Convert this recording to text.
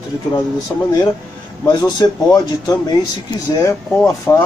Triturada dessa maneira, mas você pode também, se quiser, com a faca.